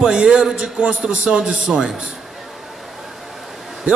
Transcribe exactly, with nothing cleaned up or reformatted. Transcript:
Companheiro de construção de sonhos.